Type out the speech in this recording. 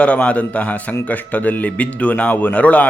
ಘೋರವಾದಂತಹ ಸಂಕಷ್ಟದಲ್ಲಿ ಬಿದ್ದು ನಾವು ನರುಳಾ.